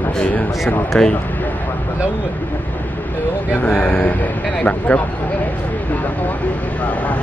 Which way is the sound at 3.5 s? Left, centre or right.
Left.